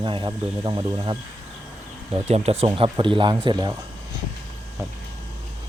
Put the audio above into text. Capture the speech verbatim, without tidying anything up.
ง่ายครับ โดยไม่ต้องมาดูนะครับ เดี๋ยวเตรียมจัดส่งครับ พอดีล้างเสร็จแล้ว ครับ